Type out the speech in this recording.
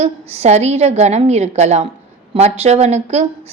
சரீர கனம் இருக்கலாம், மற்றவனுக்கு.